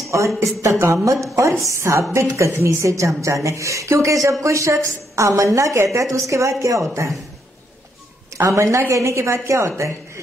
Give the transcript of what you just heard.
और इस्तिकामत और साबित कदमी से जम जाना है। क्योंकि जब कोई शख्स आमन्ना कहता है तो उसके बाद क्या होता है? आमन्ना कहने के बाद क्या होता है?